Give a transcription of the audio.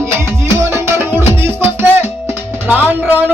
ఈ GO number 3 తీసుకొస్తే రాను రాను.